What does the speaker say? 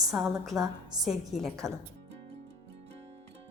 Sağlıkla, sevgiyle kalın.